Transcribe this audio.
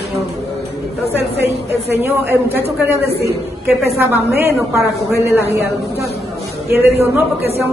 Entonces el muchacho quería decir que pesaba menos para cogerle la guía al muchacho. Y él le dijo, no, porque ese hombre